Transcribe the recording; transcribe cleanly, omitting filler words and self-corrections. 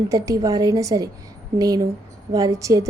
ఎంతటి వారైనా సరే నేను వారి చేతులు.